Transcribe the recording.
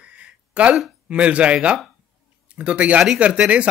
कल मिल जाएगा। तो तैयारी करते रहे।